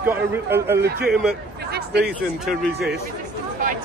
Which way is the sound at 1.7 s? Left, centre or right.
Right.